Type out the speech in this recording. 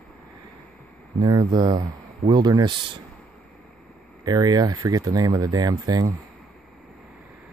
Near the wilderness area. I forget the name of the damn thing.